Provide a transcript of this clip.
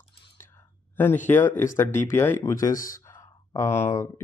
And here is the DPI, which is